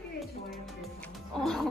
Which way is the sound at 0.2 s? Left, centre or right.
Centre.